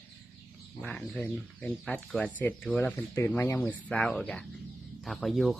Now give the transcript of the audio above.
บ้านเพิ่น เพิ่นปัดกวาดเช็ดถูแล้วเพิ่นตื่นมายามมื้อเช้ากะ ถ้าข้อยอยู่